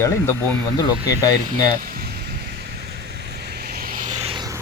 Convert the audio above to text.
இந்த பூமி வந்து லொக்கேட் ஆயிருக்குங்க.